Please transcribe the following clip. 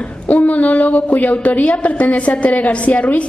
Un monólogo cuya autoría pertenece a Tere García Ruiz.